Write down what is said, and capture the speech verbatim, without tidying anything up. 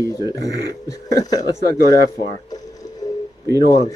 Let's not go that far. But you know what I'm